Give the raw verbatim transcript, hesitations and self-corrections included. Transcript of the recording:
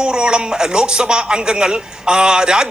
നൂറോളം ലോക്സഭാ അംഗങ്ങൾ ആ, രാജ്യ.